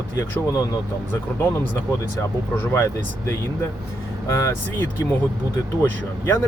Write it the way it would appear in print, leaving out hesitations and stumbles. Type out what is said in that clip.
Якщо воно, ну, там за кордоном знаходиться або проживає десь де-інде. Свідки можуть бути тощо. Я не